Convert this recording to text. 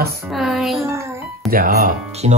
ます。はい。じゃあ、昨日